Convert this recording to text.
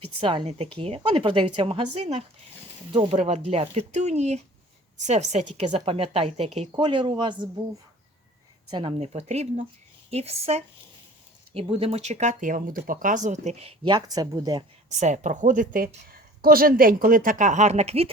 Спеціальні такі, вони продаються в магазинах. Добрива для петунії. Це все тільки запам'ятайте, який колір у вас був. Це нам не потрібно. І все. І будемо чекати, я вам буду показувати, як це буде все проходити. Кожен день, коли така гарна квітка.